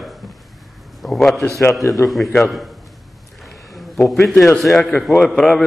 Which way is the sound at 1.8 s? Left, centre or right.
Left.